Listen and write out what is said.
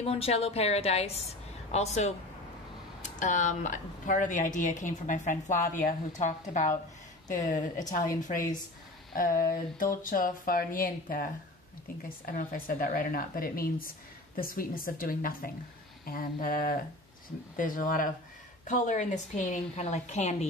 Limoncello Paradise. Also, part of the idea came from my friend Flavia, who talked about the Italian phrase, dolce far niente. I don't know if I said that right or not, but it means the sweetness of doing nothing. And there's a lot of color in this painting, kind of like candy.